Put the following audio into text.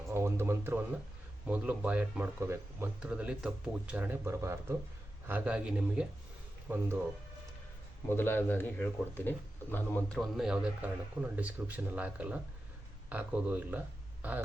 ಒಂದು ಮಂತ್ರವನ್ನು ಮೊದಲು ಬಾಯಟ್ ಮಾಡ್ಕೋಬೇಕು. ಮಂತ್ರದಲ್ಲಿ ತಪ್ಪು ಉಚ್ಚಾರಣೆ ಬರಬಾರ್ದು. ಹಾಗಾಗಿ ನಿಮಗೆ ಒಂದು ಮೊದಲನೇದಾಗಿ ಹೇಳ್ಕೊಡ್ತೀನಿ. ನಾನು ಮಂತ್ರವನ್ನು ಯಾವುದೇ ಕಾರಣಕ್ಕೂ ನಾನು ಡಿಸ್ಕ್ರಿಪ್ಷನಲ್ಲಿ ಹಾಕಲ್ಲ, ಹಾಕೋದು ಇಲ್ಲ.